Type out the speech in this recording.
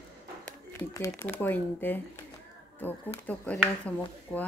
이게 북어인데 또 국도 끓여서 먹고.